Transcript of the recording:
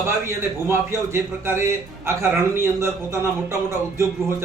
દબાવી અને ભૂમાફિયાઓ જે પ્રકારે આખા રણની અંદર પોતાના મોટા મોટા ઉદ્યોગ ગૃહો.